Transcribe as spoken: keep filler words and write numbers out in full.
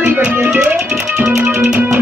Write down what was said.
भाई कैसे?